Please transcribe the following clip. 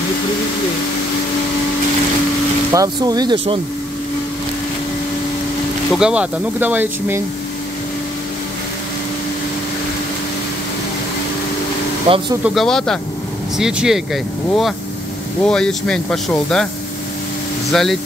Не привезли. По овсу, видишь, он туговато. Ну-ка давай ячмень. По овсу туговато с ячейкой. О, ячмень пошел, да? Залетел.